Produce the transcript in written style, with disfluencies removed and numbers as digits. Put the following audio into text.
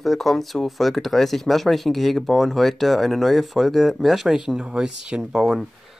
Willkommen zu Folge 30 Meerschweinchengehege bauen. Heute eine neue Folge Meerschweinchenhäuschen bauen.